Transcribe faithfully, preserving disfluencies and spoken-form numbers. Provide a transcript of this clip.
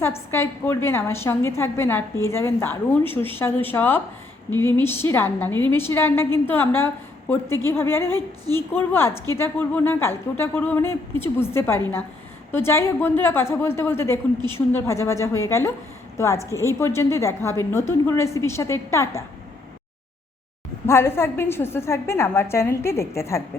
Subscribe করবেন, আমার সঙ্গে থাকবেন আর পেয়ে যাবেন দারুণ সুস্বাদু সব নিরামিষি রান্না। নিরামিষি রান্না কিন্তু আমরা করতে গিয়ে ভাবি, আরে ভাই কী করবো, আজকে এটা করবো না কালকে ওটা করবো, মানে কিছু বুঝতে পারি না। তো যাই হোক বন্ধুরা, কথা বলতে বলতে দেখুন কি সুন্দর ভাজা ভাজা হয়ে গেল। তো আজকে এই পর্যন্ত, দেখা হবে নতুন কোনো রেসিপির সাথে। টাটা, ভালো থাকবেন, সুস্থ থাকবেন, আমার চ্যানেলটি দেখতে থাকবেন।